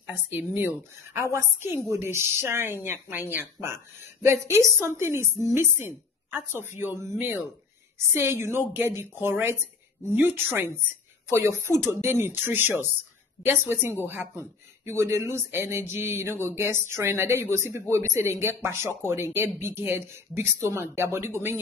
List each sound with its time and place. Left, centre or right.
0.0 s a woman's voice: right